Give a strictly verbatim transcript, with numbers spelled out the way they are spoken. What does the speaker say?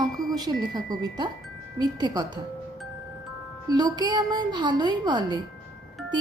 শঙ্খ ঘোষের লেখা কবিতা মিথ্যে কথা। লোকে আমায় ভালোই বলে।